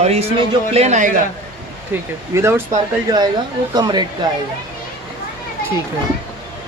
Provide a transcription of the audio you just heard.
और इसमें जो प्लेन आएगा, ठीक है, विदाउट स्पार्कल जो आएगा वो कम रेट का आएगा। ठीक है।